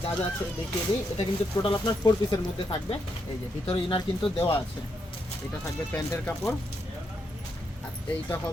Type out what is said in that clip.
যা যা আছে দেখিয়ে দিই। এটা কিন্তু টোটাল আপনার 4 পিসের মধ্যে থাকবে। এই যে ভিতরে ইনার কিন্তু দেওয়া আছে। এটা থাকবে প্যান্টের কাপড়, আর এইটা হবে।